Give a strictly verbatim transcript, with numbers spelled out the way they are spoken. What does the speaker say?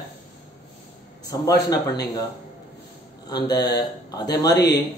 சம்பாஷணை பண்ணீங்க. அந்த அதே மாதிரி.